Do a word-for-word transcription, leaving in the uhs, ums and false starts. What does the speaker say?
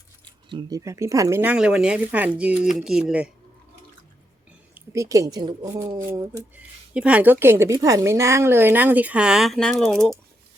อืมพี่ผ่านพี่ผ่านไม่นั่งเลยวันนี้พี่ผ่านยืนกินเลย พี่เก่งจังลูกโอ้โห พี่ผ่านก็เก่งแต่พี่ผ่านไม่นั่งเลยนั่งสิคะนั่งลงลูก